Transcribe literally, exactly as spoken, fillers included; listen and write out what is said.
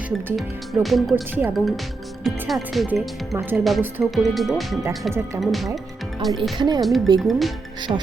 সবজি রোপণ করছি এবং ইচ্ছা আছে যে মাচার ব্যবস্থাও করে দিব, দেখা যাক কেমন হয়। আর এখানে আমি বেগুন, শসা।